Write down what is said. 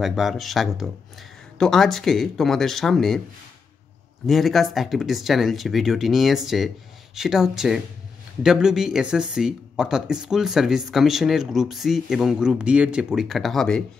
একবার স্বাগত। তো আজকে তোমাদের সামনে নিহারিকাস অ্যাক্টিভিটিস চ্যানেল যে ভিডিওটি নিয়ে এসছে সেটা হচ্ছে WBSSC অর্থাৎ স্কুল সার্ভিস কমিশনের গ্রুপ সি এবং গ্রুপ ডি এর যে পরীক্ষাটা হবে।